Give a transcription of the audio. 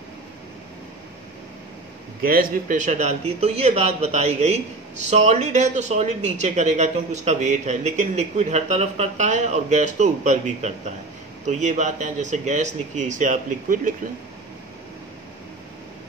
Gas भी pressure डालती है। तो ये बात बताई गई, सॉलिड है तो सॉलिड नीचे करेगा क्योंकि उसका वेट है, लेकिन लिक्विड हर तरफ करता है और गैस तो ऊपर भी करता है। तो ये बात है, जैसे गैस लिखी है इसे आप लिक्विड लिख लें।